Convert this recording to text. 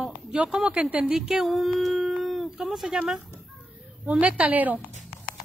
Yo como que entendí que un, ¿cómo se llama? Un metalero.